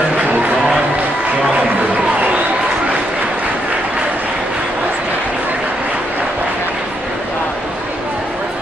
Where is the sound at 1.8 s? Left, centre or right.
Right.